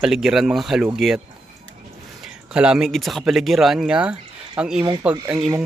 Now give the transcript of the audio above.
Kapaligiran, mga kalugit. Kalami gid sa kapaligiran nga ang imong.